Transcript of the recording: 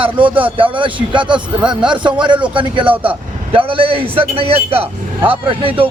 मारलं होतं, त्यावेळेला शिखाचा नरसंहार या लोकांनी केला होता, त्यावेळेला हे हिंसक नाही आहेत का? हा प्रश्न इथं.